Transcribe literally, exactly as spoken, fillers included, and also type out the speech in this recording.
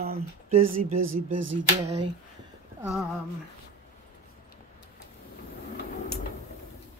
Um, busy, busy, busy day. Um,